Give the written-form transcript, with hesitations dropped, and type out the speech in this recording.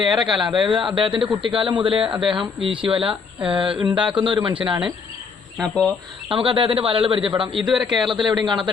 ഏറെക്കാലം, അതായത് അദ്ദേഹത്തിന്റെ കുട്ടിക്കാലം മുതലേ അദ്ദേഹം വീശിവല ഉണ്ടാക്കുന്ന ഒരു മനുഷ്യനാണ്. അപ്പോൾ നമുക്ക് അദ്ദേഹത്തിന്റെ വലകൾ പരിചയപ്പെടാം. ഇതുവരെ കേരളത്തിൽ എവിടെയും കാണാത്ത